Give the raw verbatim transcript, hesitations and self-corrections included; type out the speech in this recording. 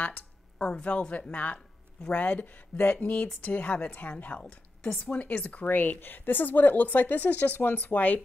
Or velvet matte red that needs to have its hand held. This one is great. This is what it looks like. This is just one swipe.